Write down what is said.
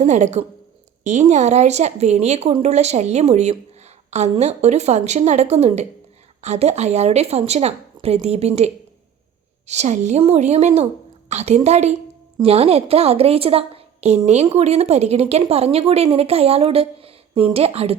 നടക്കും. ഈ ഞായറാഴ്ച വേണിയെ കൊണ്ടുള്ള ശല്യമൊഴിയും. അന്ന് ഒരു ഫംഗ്ഷൻ നടക്കുന്നുണ്ട്. അത് അയാളുടെ ഫംഗ്ഷനാ, പ്രദീപിന്റെ. ശല്യം ഒഴിയുമെന്നോ? അതെന്താടി? ഞാൻ എത്ര ആഗ്രഹിച്ചതാ. എന്നെയും കൂടിയൊന്ന് പരിഗണിക്കാൻ പറഞ്ഞുകൂടെ നിനക്ക് അയാളോട്? നിന്റെ അടുത്ത